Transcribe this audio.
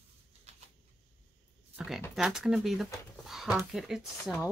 Okay, that's going to be the pocket itself.